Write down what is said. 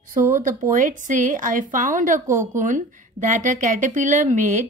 So the poet say, I found a cocoon that a caterpillar made.